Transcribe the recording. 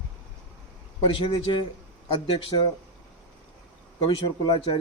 परिषदेचे अध्यक्ष कवीश्वर कुलाचार्य.